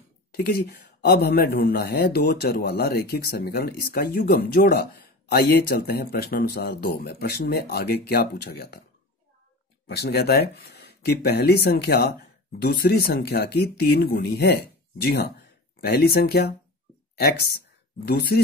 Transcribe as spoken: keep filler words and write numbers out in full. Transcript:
ठीक है जी। अब हमें ढूंढना है दो चर वाला रैखिक समीकरण, इसका युग्म जोड़ा। आइए चलते हैं प्रश्न अनुसार दो में। प्रश्न में आगे क्या पूछा गया था? प्रश्न कहता है कि पहली संख्या दूसरी संख्या की तीन गुनी है। जी हां, पहली संख्या x दूसरी।